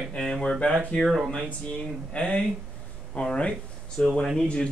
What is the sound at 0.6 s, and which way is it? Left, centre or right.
Speech, centre.